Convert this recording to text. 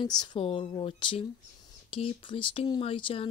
Thanks for watching. Keep visiting my channel.